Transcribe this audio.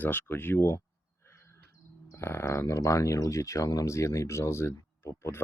Zaszkodziło. A normalnie ludzie ciągną z jednej brzozy po